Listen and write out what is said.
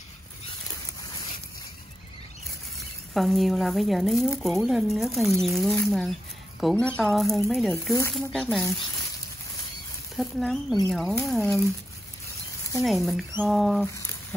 Phần nhiều là bây giờ nó nhú củ lên rất là nhiều luôn, mà củ nó to hơn mấy đợt trước đó các bạn. Thích lắm, mình nhổ cái này mình kho.